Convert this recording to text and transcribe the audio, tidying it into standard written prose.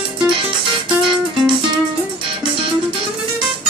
(no speech)